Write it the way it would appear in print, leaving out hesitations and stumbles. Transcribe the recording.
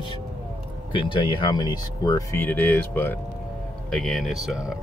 Couldn't tell you how many square feet it is, but again, it's